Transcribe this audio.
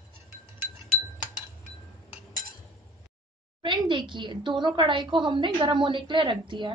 Friend देखिए, दोनों कढ़ाई को हमने गर्म होने के लिए रख दिया है।